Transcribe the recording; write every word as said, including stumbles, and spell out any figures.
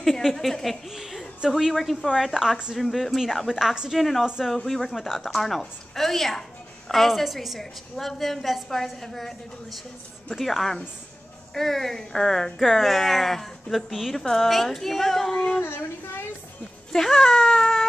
No, that's okay. So who are you working for at the Oxygen booth? I mean, with Oxygen, and also who are you working with at the Arnold's? Oh, yeah. Oh. I S S Research. Love them. Best bars ever. They're delicious. Look at your arms. Er. Er, grr. Yeah. You look beautiful. Thank you. You're welcome. Another one, you guys. Say hi.